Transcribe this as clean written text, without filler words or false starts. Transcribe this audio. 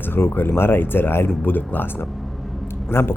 За гру кальмара, і це реально буде класно. Нам.